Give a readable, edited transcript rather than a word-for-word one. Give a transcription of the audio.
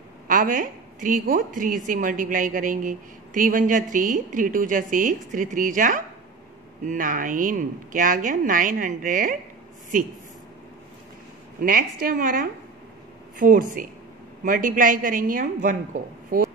अब है 3 को 3 से मल्टीप्लाई करेंगे, 3 1 जा 3, 3 2 जा 6, 3 3 जा 9, क्या आ गया 906। नेक्स्ट है हमारा 4 से मल्टीप्लाई करेंगे हम 1 को, 4।